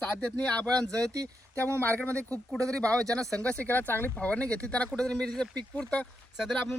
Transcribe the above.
साथ देत नाही, आबाळान जळती, त्यामुळे मार्केटमध्ये खूप कुठेतरी भाव आहे. ज्यांना संघर्ष केला, चांगली फवारणी घेतली, त्यांना कुठेतरी मिरचीचं पीक पुरतं. सध्याला आपण.